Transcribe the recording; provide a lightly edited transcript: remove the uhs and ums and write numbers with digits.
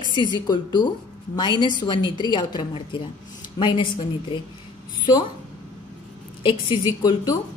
X is equal to -1 ಇದ್ದರೆ ಯಾವ ಥರ ಮಾಡ್ತೀರಾ? -1 ಇದ್ದರೆ, so x is equal to